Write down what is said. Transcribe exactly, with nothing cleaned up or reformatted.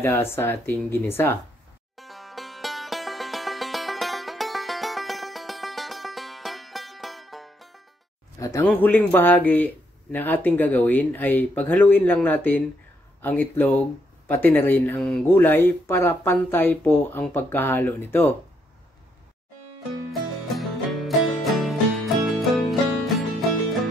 Sa ating ginisa. At ang huling bahagi na ating gagawin ay paghaluin lang natin ang itlog pati na rin ang gulay para pantay po ang pagkahalo nito.